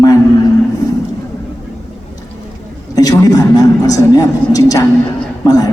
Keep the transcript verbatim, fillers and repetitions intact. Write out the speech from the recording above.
มัน ในช่วงที่ผ่านมาของคอนเสิร์ตเนี่ยผมจริงจังมาหลาย